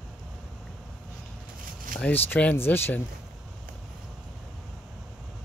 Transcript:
Nice transition.